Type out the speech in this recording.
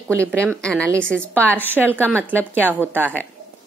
Equilibrium analysis. Partial का मतलब क्या होता है?